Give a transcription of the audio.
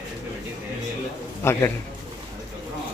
எடுக்க வேண்டிய தேவையில்லை. ஓகே. அதுக்கப்புறம்.